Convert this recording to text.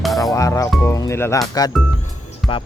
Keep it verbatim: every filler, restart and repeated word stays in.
Araw-araw kong nilalakad.